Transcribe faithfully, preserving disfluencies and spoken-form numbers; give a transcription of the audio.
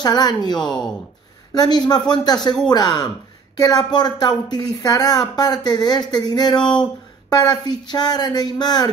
Al año. La misma fuente asegura que Laporta utilizará parte de este dinero para fichar a Neymar.